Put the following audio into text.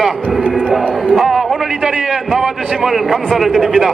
오늘 이 자리에 나와주심을 감사를 드립니다.